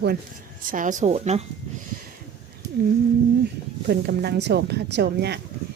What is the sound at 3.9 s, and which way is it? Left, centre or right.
Speech, right.